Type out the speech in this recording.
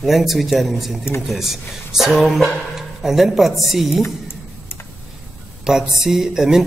Lengths which are in centimeters. So, and then part C, I mean.